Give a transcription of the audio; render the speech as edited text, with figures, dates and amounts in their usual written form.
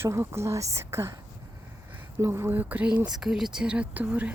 Класика нової української літератури.